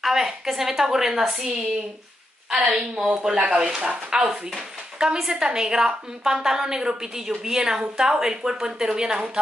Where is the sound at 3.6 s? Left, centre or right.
Centre.